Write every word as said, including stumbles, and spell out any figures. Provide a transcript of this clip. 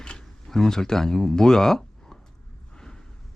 그런 건 절대 아니고. 뭐야?